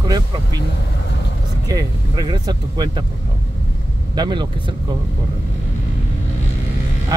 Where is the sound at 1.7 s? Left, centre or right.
Centre.